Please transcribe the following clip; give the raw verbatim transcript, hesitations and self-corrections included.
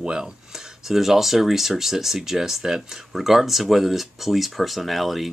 Well. So there's also research that suggests that regardless of whether this police personality